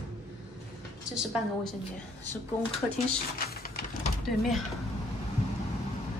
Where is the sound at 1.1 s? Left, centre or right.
Centre.